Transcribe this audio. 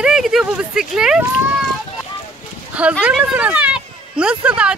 Nereye gidiyor bu bisiklet? Hazır mısınız? Nasıl?